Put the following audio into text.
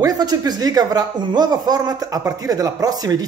UEFA Champions League avrà un nuovo format a partire dalla prossima edizione.